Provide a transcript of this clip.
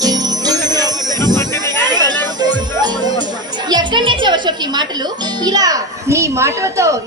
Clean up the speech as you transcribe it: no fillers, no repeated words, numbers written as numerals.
ఎక్కడి నుంచి అశోక్ ఈ మాటలు? ఇలా నీ మాటలతో.